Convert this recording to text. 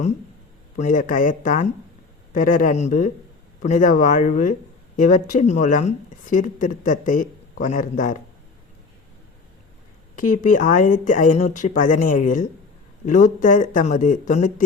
புனித கயத்தான், பிறரன்பு, புனித வாழ்வு இவற்றின் மூலம் சீர்திருத்தத்தை கொணர்ந்தார். கிபி 1517 லூத்தர் தமது 90.